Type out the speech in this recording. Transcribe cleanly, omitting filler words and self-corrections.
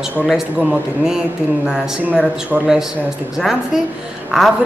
Σχολές στην Κομοτηνή, σήμερα τις σχολές στην Ξάνθη. Αύριο.